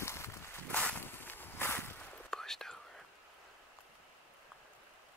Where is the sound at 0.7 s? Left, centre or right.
Centre.